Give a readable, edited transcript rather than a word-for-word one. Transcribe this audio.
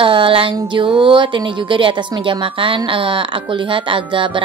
lanjut, ini juga di atas meja makan aku lihat agak